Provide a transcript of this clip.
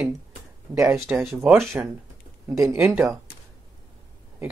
Dash dash version, then enter.